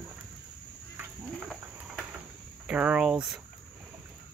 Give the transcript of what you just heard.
Girls.